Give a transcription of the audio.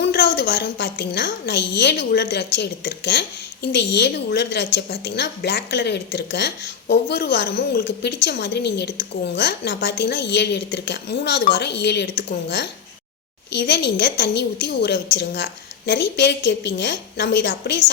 மூன்றாவது வாரம் பார்த்திங்கன்னா நான் 7 உலர் திராட்சை எடுத்திருக்கேன். இந்த 7 உலர் திராட்சை பார்த்திங்கன்னா பிளாக் கலர் எடுத்திருக்கேன். ஒவ்வொரு வாரமும் உங்களுக்கு பிடிச்ச மாதிரி நீங்கள் எடுத்துக்கோங்க. நான் பார்த்திங்கன்னா 7 எடுத்திருக்கேன். மூணாவது வாரம் 7 எடுத்துக்கோங்க. இதை நீங்கள் தண்ணி ஊற்றி ஊற வச்சுருங்க. நிறைய பேர் கேட்பீங்க, நம்ம இதை அப்படியே